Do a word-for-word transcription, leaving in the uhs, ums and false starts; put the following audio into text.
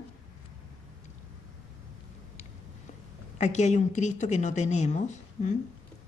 Aquí hay un Cristo que no tenemos. ¿M?